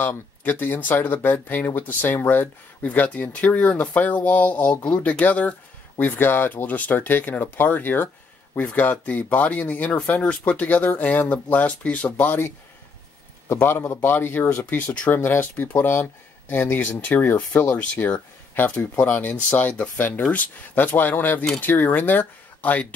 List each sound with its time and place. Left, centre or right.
0.4 s speech: left
13.5 s speech: left
16.8 s speech: left